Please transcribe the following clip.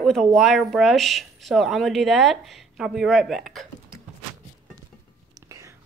With a wire brush. So I'm gonna do that, and I'll be right back.